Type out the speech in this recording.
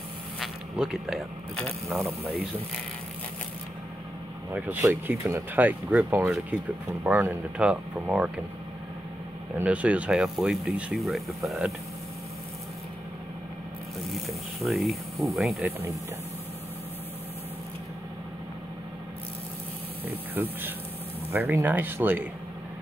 Look at that. Is that not amazing? Like I say, keeping a tight grip on it to keep it from burning the top from arcing. And this is half-wave DC rectified. So you can see, ooh, ain't that neat? It cooks very nicely.